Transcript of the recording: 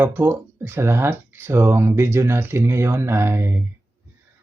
Po sa lahat. So, ang video natin ngayon ay